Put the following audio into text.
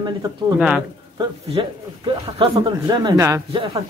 اللي تتطلب. نعم. خاصة في زمن جائحة.